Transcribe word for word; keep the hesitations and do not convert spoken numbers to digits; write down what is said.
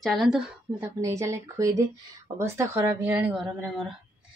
ଚାଲନ୍ତୁ, ମୁଁ ତାକୁ ନେଇ ଚାଲେ, ଖୁଏଇଦିଏ। ଅବସ୍ଥା ଖରାପ ହେଇଗଲାଣି ଗରମରେ ମୋର।